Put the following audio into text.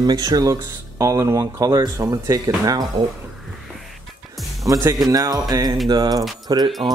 The mixture looks all in one color, so I'm gonna take it now. Oh, I'm gonna take it now and put it on.